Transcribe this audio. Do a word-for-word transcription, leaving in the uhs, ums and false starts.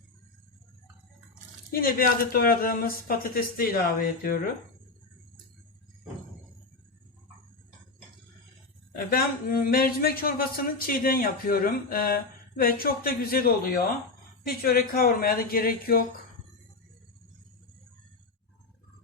Yine bir adet doğradığımız patatesi de ilave ediyorum. Ben mercimek çorbasını çiğden yapıyorum ve çok da güzel oluyor. Hiç öyle kavurmaya da gerek yok.